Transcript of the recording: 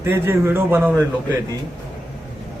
ते जे व्हिडिओ बनवणारे लोक आहेत ती.